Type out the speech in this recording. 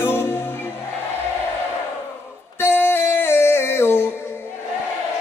Teo.